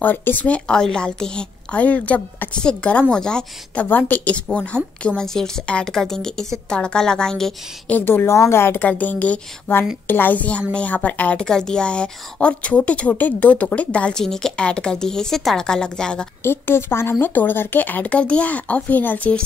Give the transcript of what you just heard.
और इसमें ऑयल डालते हैं। ऑयल जब अच्छे से गर्म हो जाए तब 1 टीस्पून हम cumin seeds add कर देंगे। इसे तड़का लगाएंगे। 1-2 लौंग ऐड कर देंगे। 1 इलायची हमने यहाँ पर ऐड कर दिया है और छोटे छोटे 2 टुकड़े दालचीनी के ऐड कर दिए है। इसे तड़का लग जाएगा। एक तेज पान हमने तोड़ करके ऐड कर दिया है और फिनल सीड्स।